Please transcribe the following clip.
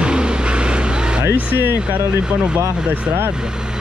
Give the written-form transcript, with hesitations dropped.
Aí sim, hein, o cara limpando o barro da estrada.